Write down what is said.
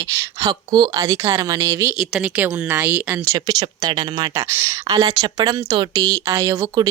హక్కు, అధికారం అనేవి ఇతనికే ఉన్నాయి అని చెప్పి చెప్తాడనమాట. అలా చెప్పడంతో ఆ యువకుడు.